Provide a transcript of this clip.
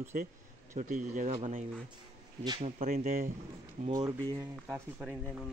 से छोटी सी जगह बनाई हुई है जिसमें परिंदे, मोर भी हैं, काफ़ी परिंदे।